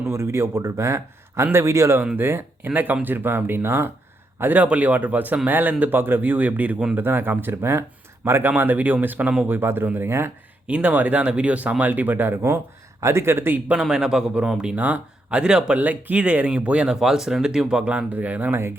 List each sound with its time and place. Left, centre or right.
0.1 s a man's voice: right
2.1 s speech: right
6.9 s speech: right
10.7 s speech: right
13.0 s a man's voice: right
13.8 s speech: centre
14.8 s speech: right
15.8 s speech: right
18.1 s speech: right